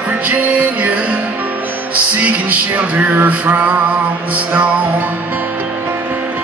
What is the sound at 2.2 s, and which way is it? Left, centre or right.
Male singing, right.